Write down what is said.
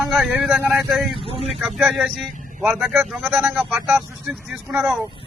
ఏ విధంగానైతే ఈ భూమిని కబ్జా చేసి వాళ్ళ దగ్గర దొంగతనంగా పట్టాలు సృష్టించి తీసుకున్నారో.